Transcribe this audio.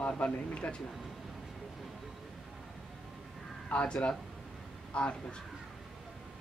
बार बार नहीं मिलता चिराग। आज रात 8 बजे।